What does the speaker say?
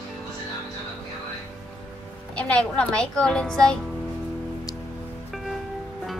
Em này cũng là máy cơ lên dây.